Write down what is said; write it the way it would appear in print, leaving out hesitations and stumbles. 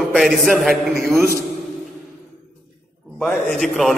Comparison had been used by A.J. Cronin.